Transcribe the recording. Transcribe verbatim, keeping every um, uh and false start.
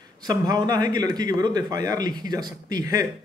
संभावना है कि लड़की के विरुद्ध F I R लिखी जा सकती है।